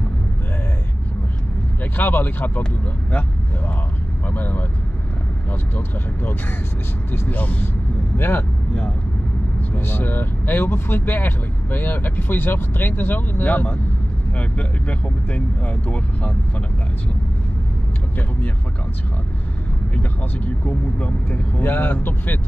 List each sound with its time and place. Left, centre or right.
2.0 s speech: left
4.3 s speech: left
9.8 s speech: left
20.0 s speech: left